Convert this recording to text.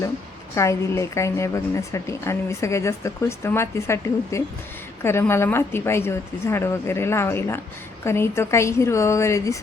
काय दिलं आहे काय नाही बघण्यासाठी. आणि मी सगळ्यात जास्त खुश तर मातीसाठी होते, कारण मला माती पाहिजे होती झाडं वगैरे लावायला, कारण इथं काही हिरवं वगैरे दिसत.